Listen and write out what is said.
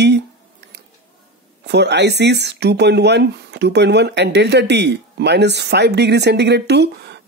For ice is 2.1, 2.1 and delta T minus 5 degree centigrade to